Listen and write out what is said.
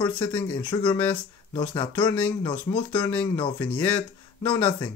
Setting in Sugarmess, no snap turning, no smooth turning, no vignette, no nothing.